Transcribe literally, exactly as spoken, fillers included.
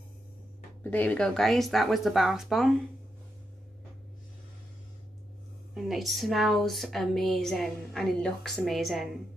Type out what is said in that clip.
But there we go, guys, that was the bath bomb. And it smells amazing and it looks amazing.